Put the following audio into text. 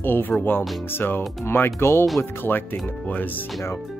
overwhelming. So my goal with collecting was, you know,